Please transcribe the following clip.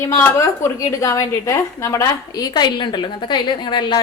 ഈ മാവ് കുറുക്കി എടുക്കാൻ വേണ്ടിയിട്ട് നമ്മുടെ ഈ കയ്യിലുണ്ടല്ലോ, ഇങ്ങനത്തെ കയ്യിൽ നിങ്ങളുടെ.